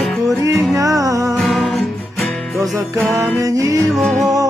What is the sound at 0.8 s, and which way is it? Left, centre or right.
Music, right.